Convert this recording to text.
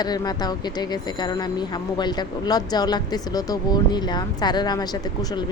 স্যারের মাথাও কেটে গেছে, কারণ আমি মোবাইলটা লজ্জাও লাগতেছিল, তবুও নিলাম। স্যারের আমার সাথে কুশল।